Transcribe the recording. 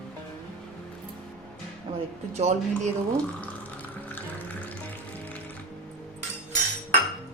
এবার একটু জল মিলিয়ে দেবো।